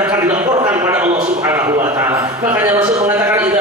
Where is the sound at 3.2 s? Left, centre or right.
Centre.